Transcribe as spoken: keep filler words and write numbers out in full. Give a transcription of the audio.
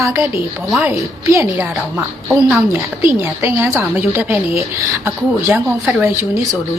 ဂတ်တွေဘဝတွေပြက်နေတာတောင်မှဦးနှောက်ဉာဏ်အသိဉာဏ်သင်ခန်းစာမယူတတ်ဖဲနဲ့အခုရန်ကုန် Federal Unit ဆိုလို့။